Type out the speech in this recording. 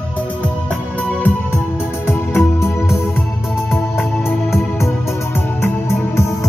(no speech)